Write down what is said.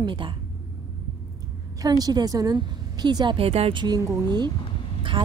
현실에서는 피자 배달 주인공이.